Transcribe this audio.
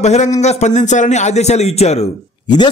బహిరంగంగా స్పందించాలని ఆదేశాలు ఇచ్చారు. ఇదే.